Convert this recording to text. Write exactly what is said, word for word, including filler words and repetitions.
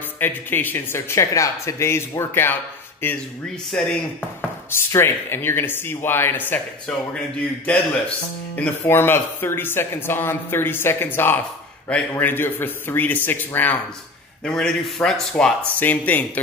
Education. So check it out. Today's workout is resetting strength, and you're gonna see why in a second. So we're gonna do deadlifts in the form of thirty seconds on, thirty seconds off, right? And we're gonna do it for three to six rounds. Then we're gonna do front squats, same thing,